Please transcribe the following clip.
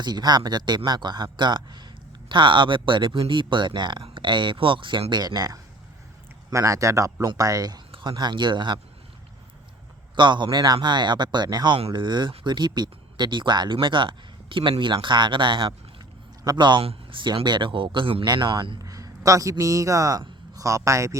สิทธิภาพมันจะเต็มมากกว่าครับ ก็ ถ้าเอาไปเปิดในพื้นที่เปิดเนี่ยไอ้พวกเสียงเบสเนี่ย มันอาจจะ drop ลงไปค่อนข้างเยอะครับ ก็ผมแนะนำให้เอาไปเปิดในห้องหรือพื้นที่ปิดจะดีกว่า หรือไม่ก็ที่มันมีหลังคาก็ได้ครับ รับรองเสียงเบสโอ้โหก็หึมแน่นอน ก็คลิปนี้ก็ขอไปเพียง